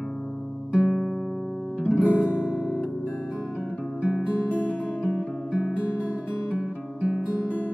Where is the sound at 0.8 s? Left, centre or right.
Centre.